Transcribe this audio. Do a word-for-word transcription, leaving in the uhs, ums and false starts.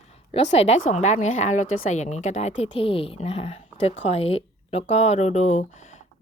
เราใส่ได้สองด้านไงคะเราจะใส่อย่างนี้ก็ได้เท่ๆนะคะ turquoise แล้วก็โรโด